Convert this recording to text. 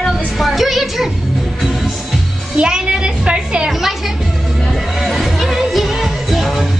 I know this part. Your turn. Yeah, I know this part too. My turn. Yeah.